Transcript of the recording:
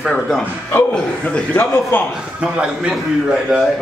Ferragamo. Oh, double fumble. I'm like Mitch Reed right now.